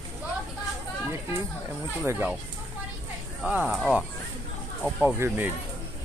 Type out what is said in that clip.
E aqui é muito legal. Ah, ó, ó o pau vermelho.